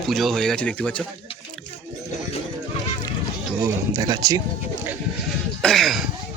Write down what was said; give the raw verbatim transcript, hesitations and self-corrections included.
পুজো হয়ে গেছে, দেখতে পাচ্ছ। তো দেখাচ্ছি।